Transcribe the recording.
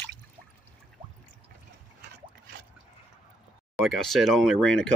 Like I said, I only ran a couple.